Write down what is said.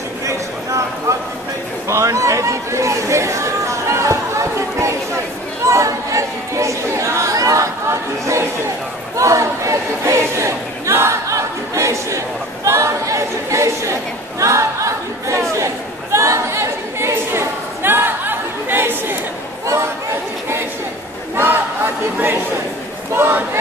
Fund education. Not occupation. Fund education. Not occupation. Fund education. Not occupation. Fund education. Not occupation. Fund education. Not occupation. Fund education. Not occupation. Fund.